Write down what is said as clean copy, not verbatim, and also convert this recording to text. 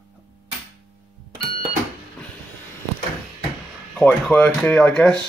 Quite quirky, I guess.